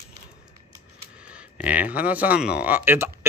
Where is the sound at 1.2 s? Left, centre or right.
Centre.